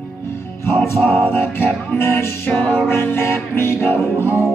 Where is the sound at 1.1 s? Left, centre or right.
Left.